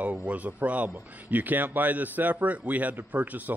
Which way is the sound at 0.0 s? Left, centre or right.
Right.